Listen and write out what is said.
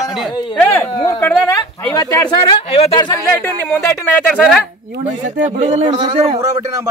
ಮೂರ್ ಕಡ್ದಾನ 52,000 52,000 ಇಲ್ಲ ಇಟ್ಟು ನಿಮ್ಮ ಮುಂದೆ ಇಟ್ಟು 52,000. ಇವನು ಈ ಸತಿ ಬಿಡುದಿಲ್ಲ, ಈ ಸತಿ.